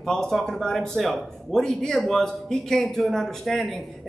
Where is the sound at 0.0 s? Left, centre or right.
Centre.